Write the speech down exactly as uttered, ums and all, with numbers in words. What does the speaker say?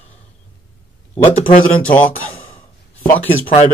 Let the president talk. Fuck his private.